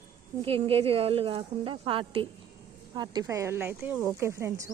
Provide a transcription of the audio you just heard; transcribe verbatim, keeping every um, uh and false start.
ఇంకా ఎంగేజ్ వాళ్ళు కాకుండా forty forty five వాళ్ళు అయితే ఓకే ఫ్రెండ్స్.